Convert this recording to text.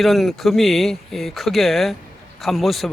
이런 금이 크게 간 모습.